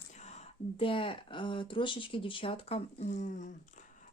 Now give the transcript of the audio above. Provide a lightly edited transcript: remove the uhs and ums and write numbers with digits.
де трошечки дівчатка.